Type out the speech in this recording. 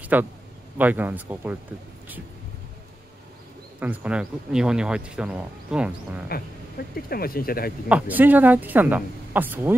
来たバイクなんですか、これって。なんですかね、日本に入ってきたのは。どうなんですかね。入ってきたのは新車で入ってきますよ。あ、新車で入ってきたんだ。あ、そう。